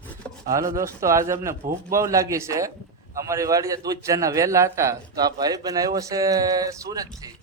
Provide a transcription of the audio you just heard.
હાલો દોસ્તો, આજે અમને ભૂખ બહુ લાગી છે. અમારી વાડીએ દૂધ જના વહેલા હતા, તો આ ભાઈ બનાવ્યો છે સુરતથી.